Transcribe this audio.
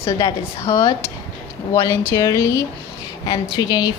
So that is hurt voluntarily. And 324.